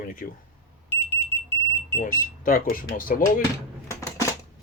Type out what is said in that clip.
Ось. Також воно все ловить.